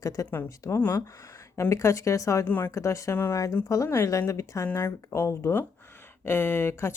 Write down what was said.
Dikkat etmemiştim ama yani birkaç kere sardım, arkadaşlarıma verdim falan, aralarında bitenler oldu. Kaç